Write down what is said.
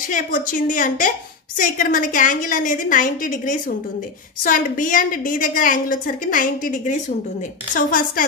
Shape వచ్చింది అంటే so ఇక్కడ మనకి యాంగిల్ అనేది 90 డిగ్రీస్ ఉంటుంది. So and B and D దగ్గర యాంగిల్ వచ్చేసరికి 90 డిగ్రీస్ ఉంటుంది. So first.